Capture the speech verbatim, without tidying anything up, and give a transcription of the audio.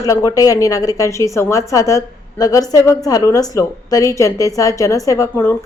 लंगोटे यांनी नागरिकांशी संवाद साधत नगरसेवक झालो नसलो तरी जनतेचा जनसेवक म्हणून.